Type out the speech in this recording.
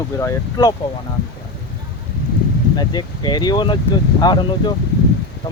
ઊભી રહ્યો, એટલો પવન આવે મિત્રો. ને જે કેરીઓનો જો ઝાડનો જો.